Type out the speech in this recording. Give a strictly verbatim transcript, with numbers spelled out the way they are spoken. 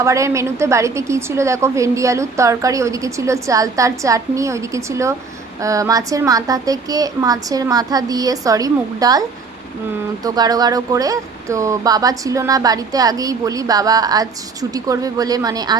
খাবারের মেনুতে বাড়িতে কী ছিল দেখো, ভেন্ডি আলুর তরকারি, ওইদিকে ছিল চালতার চাটনি, ওইদিকে ছিল মাছের মাথা থেকে মাছের মাথা দিয়ে সরি মুগ ডাল, তো গাঢ় গাঢ় করে। তো বাবা ছিল না বাড়িতে, আগেই বলি বাবা আজ ছুটি করবে বলে, মানে।